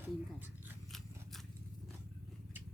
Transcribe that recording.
ตีนไก่